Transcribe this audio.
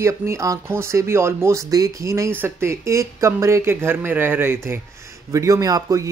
अपनी आंखों से भी ऑलमोस्ट देख ही नहीं सकते, एक कमरे के घर में रह रहे थे। वीडियो में आपको।